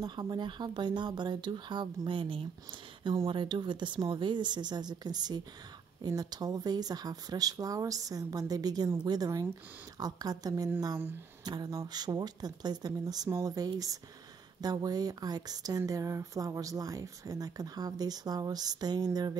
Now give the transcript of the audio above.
Know how many I have by now, but I do have many. And what I do with the small vases is, as you can see, in the tall vase I have fresh flowers, and when they begin withering, I'll cut them in, I don't know, short and place them in a small vase. That way I extend their flowers' life, and I can have these flowers stay in their